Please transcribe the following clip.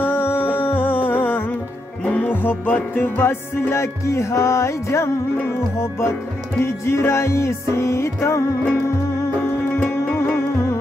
मोहब्बत वसल की हाय जम मोहब्बत हिजराई सीतम।